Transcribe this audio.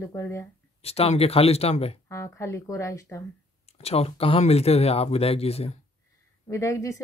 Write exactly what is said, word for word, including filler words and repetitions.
कर दिया। स्टाम्प के खाली स्टाम्प है? हाँ, खाली कोरा स्टाम्प। अच्छा, और कहाँ मिलते थे आप विधायक जी से? विधायक जी से।